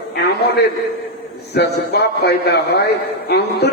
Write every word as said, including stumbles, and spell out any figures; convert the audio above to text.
আমলের জজবা পয়দা হয়, আন্তরিক।